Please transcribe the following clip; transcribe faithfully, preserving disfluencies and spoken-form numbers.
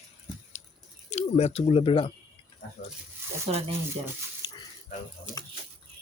এতগুলো বেড়া। এতটা নেই।